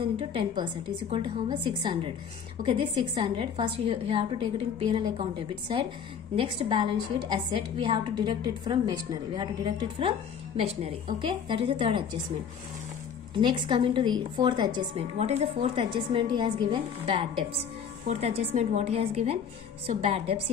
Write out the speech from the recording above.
Into 10% is equal to how much? 600. Okay, this 600 first you have to take it in P&L account debit side. Next balance sheet asset, we have to deduct it from machinery. We have to deduct it from machinery. Okay, that is the third adjustment. Next, coming to the fourth adjustment. What is the fourth adjustment he has given? Bad debts. Fourth adjustment what he has given? So bad debts.